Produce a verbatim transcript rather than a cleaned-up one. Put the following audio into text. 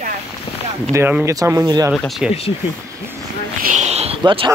De am înghețat mâinile iară ca și ei. Dar ce?